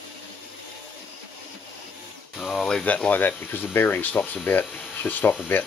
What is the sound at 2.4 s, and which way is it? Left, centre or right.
Speech, centre.